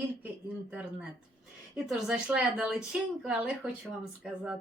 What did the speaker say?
Тільки інтернет. І тож зайшла я далеченько, але хочу вам сказати.